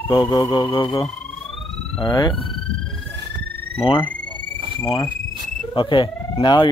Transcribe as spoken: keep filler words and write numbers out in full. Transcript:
Go, go, go, go, go. All right. More, more. Okay, now you're